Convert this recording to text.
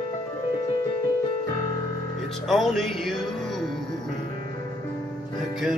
It's only you that can.